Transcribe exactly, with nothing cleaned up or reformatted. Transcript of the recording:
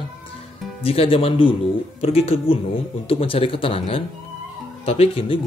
Jika zaman dulu pergi ke gunung untuk mencari ketenangan, tapi kini.